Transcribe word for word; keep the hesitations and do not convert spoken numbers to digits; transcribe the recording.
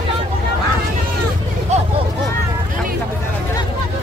Oh, oh, oh.